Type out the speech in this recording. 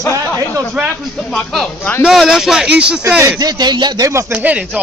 Ain't no drag queen took my coat. No, that's what Isha said. If they did, they must have hit it.